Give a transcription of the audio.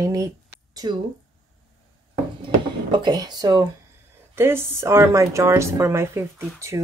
I need two. Okay, so these are my jars for my 52.